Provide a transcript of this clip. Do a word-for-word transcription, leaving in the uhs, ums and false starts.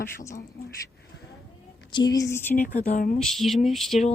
Falan var. Ceviz içi ne kadarmış? yirmi üç lira.